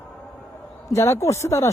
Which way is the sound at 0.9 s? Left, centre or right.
Left.